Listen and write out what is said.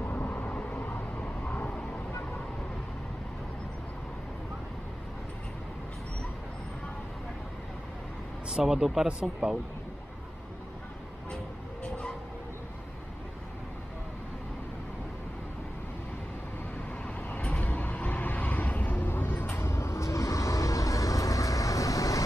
Salvador para São Paulo.